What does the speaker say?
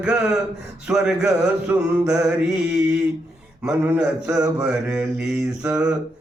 स्वर्ग सुंदरी, म्हणूनच भरलीस.